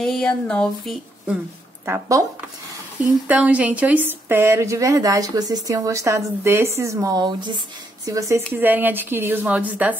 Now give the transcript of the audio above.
691, tá bom? Então, gente, eu espero de verdade que vocês tenham gostado desses moldes. Se vocês quiserem adquirir os moldes da